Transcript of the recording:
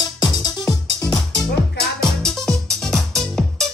Pancada, né?